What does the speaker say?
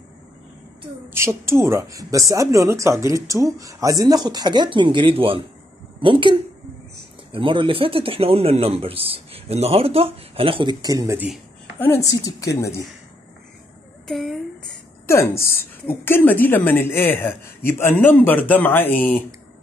2. شطورة. بس قبل ما نطلع grade 2 عايزين ناخد حاجات من grade 1، ممكن؟ المرة اللي فاتت إحنا قلنا ال numbers، النهاردة هناخد الكلمة دي. أنا نسيت الكلمة دي. Tens. Tens. والكلمة دي لما نلقاها يبقى ال number ده معاه إيه؟